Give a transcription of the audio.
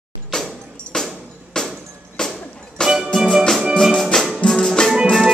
(no speech)